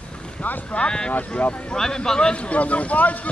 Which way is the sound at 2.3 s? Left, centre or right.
Left.